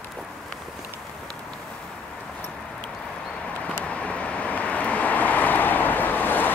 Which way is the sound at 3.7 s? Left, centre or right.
Left.